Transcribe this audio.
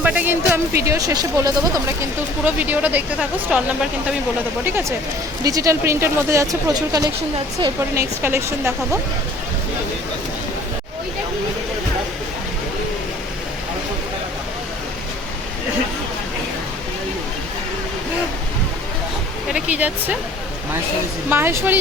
নাম্বারটা কিন্তু আমি ভিডিও শেষে বলে দেবো, তোমরা কিন্তু পুরো ভিডিওটা দেখতে থাকো। স্টল নাম্বার কিন্তু আমি বলে দেবো, ঠিক আছে? ডিজিটাল প্রিন্টের মধ্যে যাচ্ছে, প্রচুর কালেকশন যাচ্ছে। এরপরে নেক্সট কালেকশন দেখাবো। এটা কি যাচ্ছে? মাহেশ্বরী।